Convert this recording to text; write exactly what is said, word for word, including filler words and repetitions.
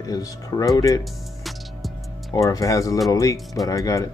Is corroded or if it has a little leak, but I got it.